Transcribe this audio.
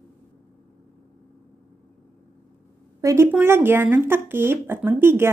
Pwede pong lagyan ng takip at magbigay.